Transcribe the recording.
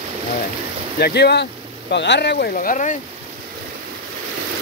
A ver. Y aquí va. Lo agarra, güey, lo agarra,.